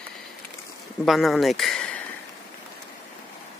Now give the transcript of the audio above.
Bananek.